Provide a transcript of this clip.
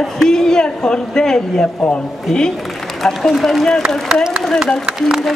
Figlia Cordelia Polti, accompagnata sempre dal sindaco.